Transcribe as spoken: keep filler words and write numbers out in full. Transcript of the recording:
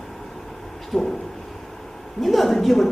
Что? Не надо делать.